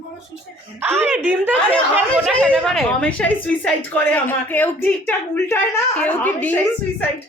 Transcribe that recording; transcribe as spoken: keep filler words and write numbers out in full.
আরে ডিম তো আরে কেউ কি আর গোটা খেতে পারে? হামেশাই সুইসাইড করে আমার। কেউ কি ঠিকঠাক উল্টায় না, কেউ কি ডিম সুইসাইড।